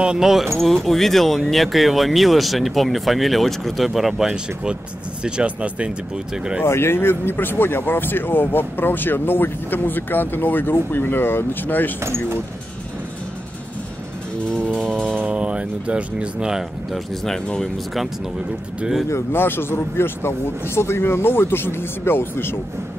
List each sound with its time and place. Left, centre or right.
0.0 s speech: centre
6.6 s speech: left
12.0 s speech: right
14.7 s music: centre
15.1 s speech: right
16.9 s speech: centre
19.3 s speech: left